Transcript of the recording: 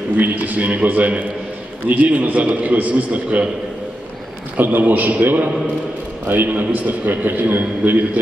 Увидите своими глазами. Неделю назад открылась выставка одного шедевра, а именно выставка картины Давида.